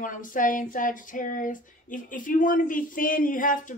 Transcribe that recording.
What I'm saying, Sagittarius? If you want to be thin, you have to